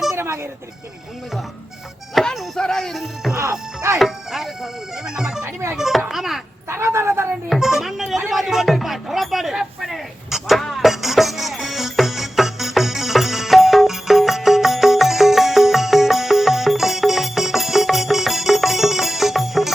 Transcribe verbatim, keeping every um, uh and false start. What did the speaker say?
தந்திரமாக இருந்திருக்கிறேன். உண்மைதான், நான் உஷாராக இருந்திருக்கிறேன். டேய், இவன் நமக்கு அடிமையாகிவிட்டான். ஆமா. தர தர தர என்று மன்னர் எதிர்பார்த்து கொண்டிருப்பார். புறப்பாடு. புறப்படு. வா.